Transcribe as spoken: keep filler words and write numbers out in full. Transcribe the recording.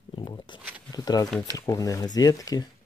Вот. Тут разные церковные газетки.